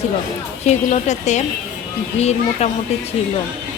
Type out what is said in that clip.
ছিল, সেগুলোটাতে ভিড় মোটামুটি ছিল।